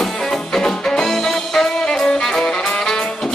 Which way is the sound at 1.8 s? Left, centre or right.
Left.